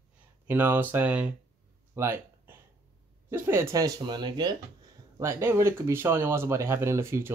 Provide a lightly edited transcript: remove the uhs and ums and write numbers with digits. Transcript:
You know what I'm saying? Like, just pay attention, my nigga. Like, they really could be showing you what's about to happen in the future.